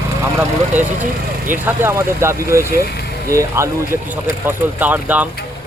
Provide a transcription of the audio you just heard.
আমরা মূলত এসেছি। এর সাথে আমাদের দাবি রয়েছে যে আলু যে কৃষকের ফসল তার দাম।